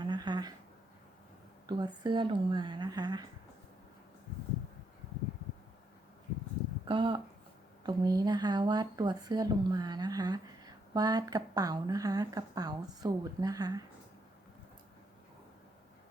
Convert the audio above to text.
นะคะ ตัวเสื้อลงมานะคะ ก็ ตรงนี้นะคะวาดตัวเสื้อลงมานะคะ วาดกระเป๋านะคะ กระเป๋าสูทนะคะ